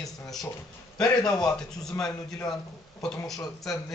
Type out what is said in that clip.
Єдине, що передавати цю земельну ділянку, тому що це не.